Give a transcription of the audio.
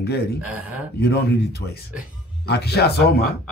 You don't read it twice. Akishasoma.